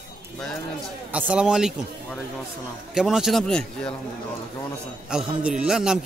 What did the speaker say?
আসসালামু আলাইকুম। ওয়ালাইকুম আসসালাম। কেমন আছেন আপনি? জি আলহামদুলিল্লাহ ভালো। কেমন আছেন? আলহামদুলিল্লাহ। নাম?